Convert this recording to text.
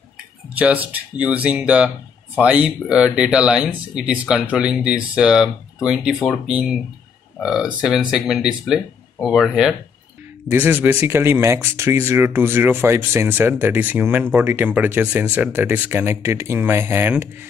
Just using the 5 data lines, it is controlling this 24 pin 7 segment display over here. This is basically MAX30205 sensor, that is human body temperature sensor, that is connected in my hand.